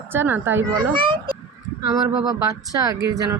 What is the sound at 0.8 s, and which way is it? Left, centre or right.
A child's voice, centre.